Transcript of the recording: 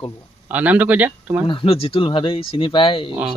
ক'লো। নামটো কৈ দিয়া তোমাৰ। মোৰ নামটো জিতুল ভাদৈ, চিনি পায়।